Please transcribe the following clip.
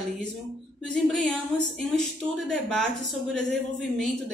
Nos embrenhamos em um estudo e debate sobre o desenvolvimento.